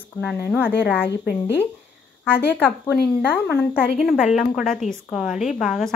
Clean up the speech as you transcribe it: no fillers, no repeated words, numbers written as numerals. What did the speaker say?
తీసుకున్నాను నేను, అదే రాగి పిండి. అదే కప్పు నిండా మనం తరిగిన బెల్లం కూడా తీసుకోవాలి. బాగా.